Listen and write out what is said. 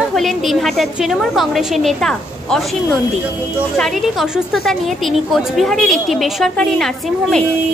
হলেন দিনহাটার তৃণমূল কংগ্রেসের নেতা অসীম নন্দী। শারীরিক অসুস্থতা নিয়ে তিনি কোচবিহারের একটি বেসরকারি নার্সিংহোমে।